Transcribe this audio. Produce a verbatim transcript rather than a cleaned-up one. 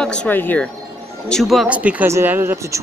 Bucks right here. Two bucks because it added up to.